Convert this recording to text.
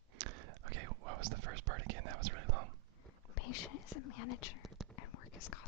Okay, what was the first part again? That was really long. Patient is a manager and work is called.